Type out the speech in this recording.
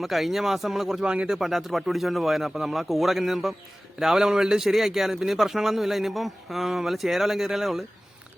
നമ്മൾ കഴിഞ്ഞ മാസം നമ്മൾ കുറച്ച് വാങ്ങിയിട്ട് രാത്രി പട്ട് പിടിച്ചുകൊണ്ട് പോയായിരുന്നു. അപ്പോൾ നമ്മൾ ആ കൂടൊക്കെ നിന്നപ്പം രാവിലെ നമ്മൾ വെൽഡ് ശരിയാക്കിയായിരുന്നു. പിന്നെ പ്രശ്നങ്ങളൊന്നുമില്ല. ഇനിയിപ്പം വല്ല ചേര വല്ലതും കയറിയാലേ ഉള്ളൂ.